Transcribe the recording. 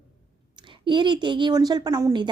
ಈ ರೀತಿಯಾಗಿ ಒಂದು ಸ್ವಲ್ಪ ನಾವು ನಿಧಾನ.